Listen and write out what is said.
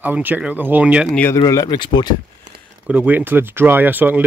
I haven't checked out the horn yet and the other electrics, but got to wait until it's drier so I can